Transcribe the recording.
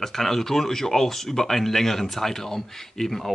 Das kann also schon durchaus über einen längeren Zeitraum eben auch.